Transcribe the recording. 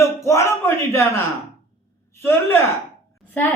கொலை பண்ணிட்டானா? சொல்லு. சார்.